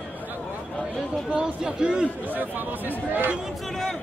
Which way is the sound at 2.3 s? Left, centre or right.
Right.